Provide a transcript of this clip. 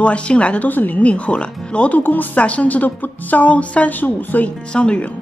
啊，新来的都是00后了，老多公司啊，甚至都不招35岁以上的员。